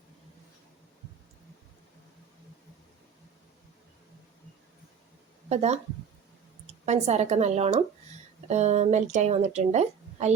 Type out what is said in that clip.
അപ്പോൾ ഇതാ പഞ്ചസാരൊക്കെ നല്ലോണം മെൽറ്റായി വന്നിട്ടുണ്ട്.